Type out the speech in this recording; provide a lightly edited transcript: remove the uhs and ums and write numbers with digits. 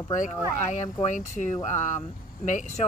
Break. I am going to show.